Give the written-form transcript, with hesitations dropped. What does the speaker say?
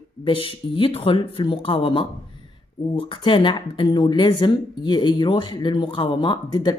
باش يدخل في المقاومة، واقتنع بأنه لازم يروح للمقاومة ضد.